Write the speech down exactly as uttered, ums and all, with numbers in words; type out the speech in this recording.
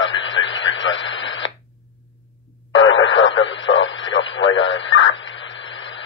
Copy State Street side. All right, I copy, I'm just uh, picking up some leg iron.